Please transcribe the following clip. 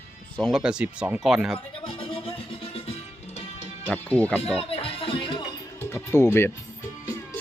282 ก้อนนะครับ จับคู่กับดอก กับตู้เบส